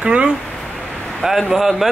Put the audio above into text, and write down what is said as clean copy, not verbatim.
Crew. En we gaan